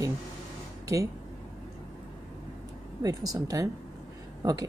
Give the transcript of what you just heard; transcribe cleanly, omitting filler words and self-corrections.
Okay, wait for some time. Okay.